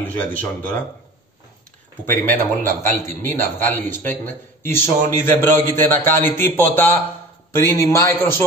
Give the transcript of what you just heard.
Μιλήσω για τη Sony τώρα, που περιμέναμε όλοι να βγάλει τιμή, να βγάλει spec, ναι. Η Sony δεν πρόκειται να κάνει τίποτα πριν η Microsoft.